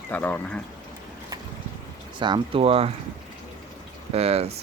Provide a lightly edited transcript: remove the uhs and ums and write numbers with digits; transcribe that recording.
ตัดออกนะฮะ สามตัว